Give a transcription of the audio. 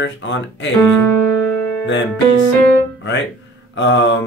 On A, then B, C, all right?